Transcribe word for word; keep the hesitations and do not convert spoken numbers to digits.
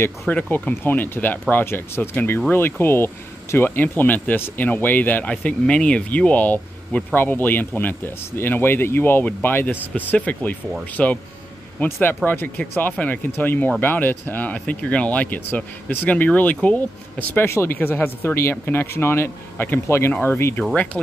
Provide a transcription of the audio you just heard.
A critical component to that project. So it's gonna be really cool to implement this in a way that I think many of you all would probably implement this, in a way that you all would buy this specifically for. So once that project kicks off and I can tell you more about it, uh, I think you're gonna like it. So this is gonna be really cool, especially because it has a thirty amp connection on it. I can plug an R V directly